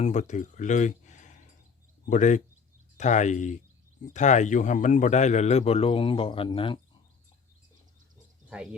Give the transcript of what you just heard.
มันบ่ถืกเลย บ่ได้ถ่าย ถ่ายอยู่หั่นมันบ่ได้เลย เลยบ่ลง บ่อันนั้น ถ่าย